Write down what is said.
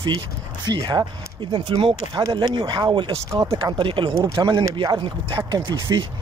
فيها. إذا في الموقف هذا لن يحاول إسقاطك عن طريق الهروب تماما، لأنه بيعرف أنك بتتحكم فيه.